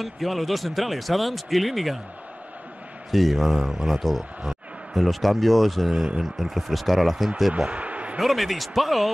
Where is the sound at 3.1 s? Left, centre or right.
Centre.